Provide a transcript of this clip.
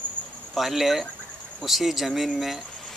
पहले उसी ज़मीन में।